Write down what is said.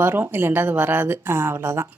வரும், இல்லைண்டா அது வராது. அவ்வளோதான்.